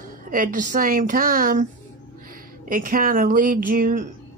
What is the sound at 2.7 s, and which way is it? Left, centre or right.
Speech, right.